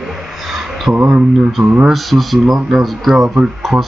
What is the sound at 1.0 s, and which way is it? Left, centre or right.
Speech, right.